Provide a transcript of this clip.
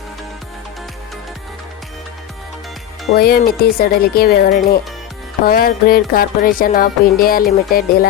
ವಯೋಮಿತಿ ಸಡಲಿಕೆ ವಿವರಣೆ. Power Grid Corporation of India Limited.